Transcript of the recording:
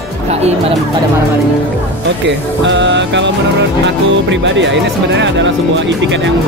HI pada malam hari ini? Oke, kalau menurut aku pribadi ya, ini sebenarnya adalah sebuah etiket yang